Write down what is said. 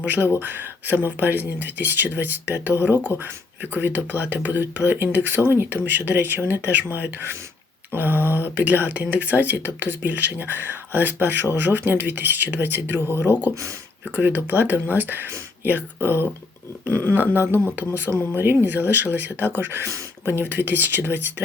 Можливо, саме в березні 2025 року вікові доплати будуть проіндексовані, тому що, до речі, вони теж мають підлягати індексації, тобто збільшення. Але з 1 жовтня 2022 року вікові доплати у нас як на одному тому самому рівні залишилися також, вони в 2023.